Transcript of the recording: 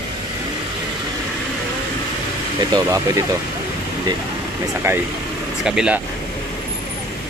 Ito, baka pwede to. Hindi, may sakay. Sa kabila.